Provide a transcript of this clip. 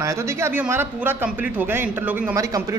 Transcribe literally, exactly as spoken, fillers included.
है। तो देखिए अभी हमारा पूरा कंप्लीट हो गया है, इंटरलॉकिंग हमारी कंप्लीट।